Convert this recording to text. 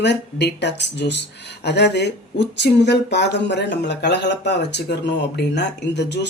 Liver detox juice, அதாவது உச்சி முதல் பாதம் வரை நம்மளை கலகலப்பாக வச்சுக்கிறணும் அப்படின்னா இந்த ஜூஸ்.